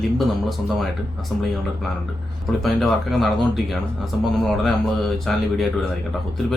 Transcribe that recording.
Limb നമ്മൾ സ്വന്തമായിട്ട് assemble ചെയ്യാനുള്ള ഒരു പ്ലാനുണ്ട്. അപ്പോൾ ഇപ്പോൾ അതിന്റെ വർക്കൊക്കെ നടന്നുകൊണ്ടിരിക്കുകയാണ്. ആ സംഭവം നമ്മൾ ഉടനെ നമ്മൾ ചാനൽ വീഡിയോ ആയിട്ട് വരുന്നതായിരിക്കും കേട്ടോ. ഒത്തിരി പേര്.